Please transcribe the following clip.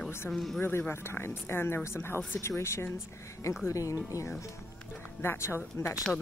There were some really rough times, and there were some health situations, including, you know, that Sheldon.